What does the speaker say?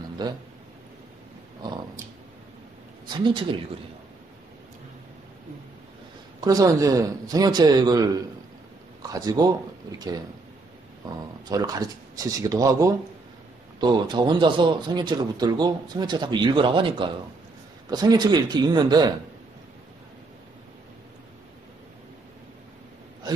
성경책을 읽으래요. 그래서 이제 성경책을 가지고 이렇게 저를 가르치시기도 하고 또 저 혼자서 성경책을 붙들고 성경책을 자꾸 읽으라고 하니까요. 그러니까 성경책을 이렇게 읽는데.